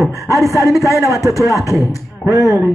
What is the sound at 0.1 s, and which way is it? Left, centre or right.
A man's voice, left.